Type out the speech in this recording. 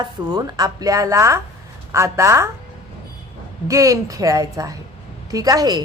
पासून आपल्याला आता गेम खेळायचा आहे, ठीक आहे.